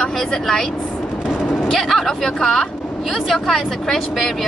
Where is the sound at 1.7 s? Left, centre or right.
Centre.